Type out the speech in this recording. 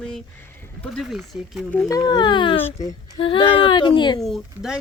Подивись, які у неї ріжки. Дай Гарні. Отому, дай.